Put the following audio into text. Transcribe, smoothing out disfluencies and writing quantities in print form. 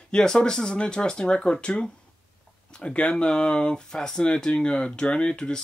Yeah, so this is an interesting record too. Again, fascinating journey to